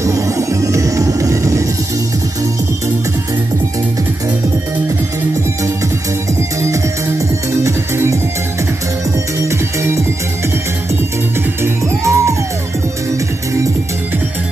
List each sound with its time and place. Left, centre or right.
0.0 s music: right
6.6 s music: right
9.5 s music: right
11.6 s music: right